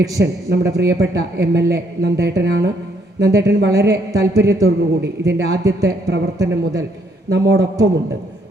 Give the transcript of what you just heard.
അധ്യക്ഷൻ നമ്മുടെ പ്രിയപ്പെട്ട MLA നന്ദേട്ടനാണ്. നന്ദേട്ടൻ വളരെ താല്പര്യത്തോടുകൂടി ഇതിന്റെ ആദ്യത്തെ പ്രവർത്തനം മുതൽ നമ്മോടൊപ്പമുണ്ട്.